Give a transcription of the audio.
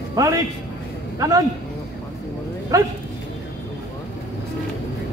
Balik kanan. Gerak.